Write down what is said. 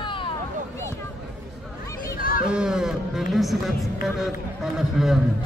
E bellissima azione, palla fuori.